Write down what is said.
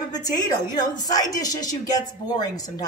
Potato. You know, the side dish issue gets boring sometimes.